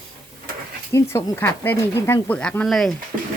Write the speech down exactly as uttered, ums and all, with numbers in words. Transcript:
กินสมขัดได้นี่กินทั้งเปลือกมันเลย